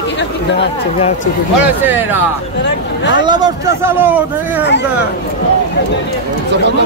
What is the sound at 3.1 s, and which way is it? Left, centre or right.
A man's voice, centre.